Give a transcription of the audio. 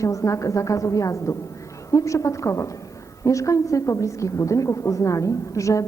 Znak zakazu wjazdu. Nieprzypadkowo. Mieszkańcy pobliskich budynków uznali, że